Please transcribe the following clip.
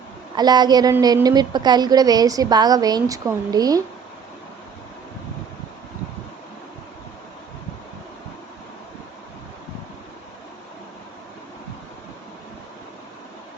అలాగే 2 ఎండుమిరపకాయలు కూడా వేసి బాగా వేయించుకోండి.